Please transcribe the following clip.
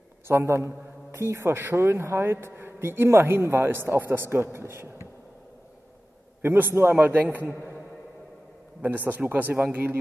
Sondern tiefer Schönheit, die immer hinweist auf das Göttliche. Wir müssen nur einmal denken, wenn es das Lukasevangelium